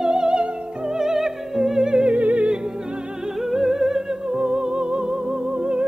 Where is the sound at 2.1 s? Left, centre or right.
Right.